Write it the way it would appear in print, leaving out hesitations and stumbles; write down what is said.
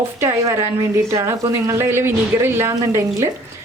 സോഫ്റ്റായി വരാൻ വേണ്ടിയിട്ടാണ്. അപ്പോൾ നിങ്ങളുടെ കയ്യിൽ വിനീഗർ ഇല്ലാന്നുണ്ടെങ്കിൽ